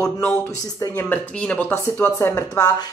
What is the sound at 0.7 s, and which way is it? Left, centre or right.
Speech, left.